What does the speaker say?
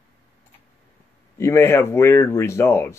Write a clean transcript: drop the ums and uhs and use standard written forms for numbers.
You may have weird results.